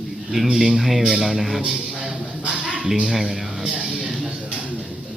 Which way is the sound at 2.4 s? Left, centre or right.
Right.